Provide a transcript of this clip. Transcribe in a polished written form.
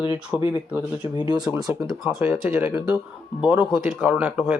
কিছু ছবি, ব্যক্তিগত কিছু ভিডিও, সেগুলো সব কিন্তু ফাঁস হয়ে যাচ্ছে, যেটা কিন্তু বড় ক্ষতির কারণ একটা হয়ে।